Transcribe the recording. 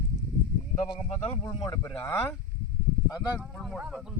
இந்த பக்கம் பார்த்தாலும் புல்மோடு பேரு. அதான் புல்மோடு.